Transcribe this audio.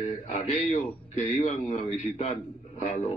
Aquellos que iban a visitar a los